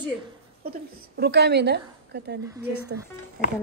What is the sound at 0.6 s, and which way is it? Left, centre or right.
A woman's voice, right.